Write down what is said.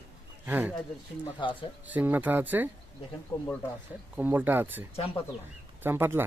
হ্যাঁ। এই যে শিং মাথা আছে। শিং মাথা আছে। দেখেন কম্বলটা আছে। কম্বলটা আছে। চাম্পাতলা। চাম্পাতলা।